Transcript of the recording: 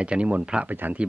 จะนิมนต์พระไปฉันที่